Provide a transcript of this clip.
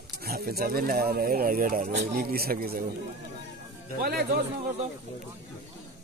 Half pant साफपेन्ट लगाएर है, ऱ्याकेटहरू निक्लिसकेछ। पहिला जज नगर त।